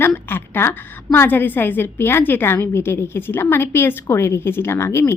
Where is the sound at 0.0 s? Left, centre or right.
Left.